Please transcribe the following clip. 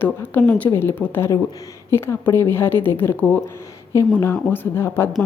అక్కడి నుంచి వెళ్ళిపోతారు. ఇక అప్పుడే విహారీ దగ్గరకు యమున, వసుధ, పద్మ.